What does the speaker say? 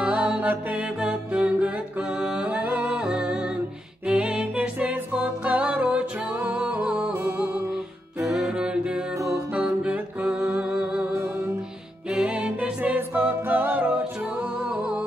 Таң атты көптөн күткөн теңдешсиз куткаруучу төрөлдү, рухтан бүткөн теңдешсиз куткаруучу.